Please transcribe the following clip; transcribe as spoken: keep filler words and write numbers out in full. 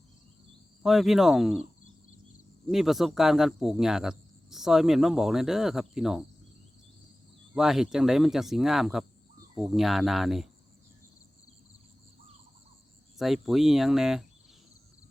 พ่อแม่พี่น้อง มีประสบการณ์การปลูกหญ้าก็ซอยเม่นมาบอกในเด้อครับ พี่น้อง ว่าเฮ็ดจังไดมันจังสิงามครับ ปลูกหญ้านานี่ ใส่ปุ๋ยอิหยังแหน่